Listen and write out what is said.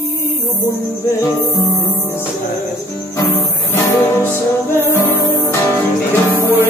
Volver a empezar. Quiero saber qué fue.